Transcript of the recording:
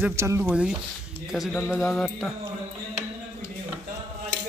जब चालू हो जाएगी कैसे डाला जाएगा आटा।